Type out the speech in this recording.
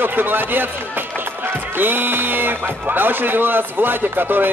Ты молодец. И на очереди у нас Владик, который...